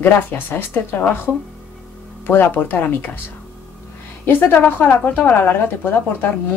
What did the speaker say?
Gracias a este trabajo puedo aportar a mi casa. Y este trabajo a la corta o a la larga te puede aportar.